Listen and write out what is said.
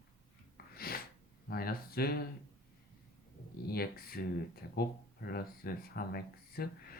마이너스 2x 제곱 플러스 3x.